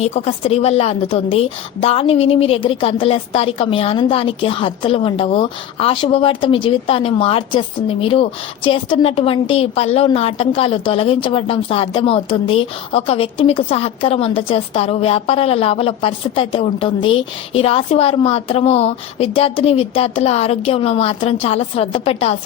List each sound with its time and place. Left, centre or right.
0.0 s a woman's voice: left